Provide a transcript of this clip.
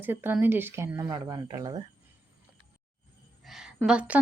ചിത്രം നിരീക്ഷിക്കാൻ നമ്മളോട് പറഞ്ഞിട്ടുള്ളത്. വസ്ത്രം.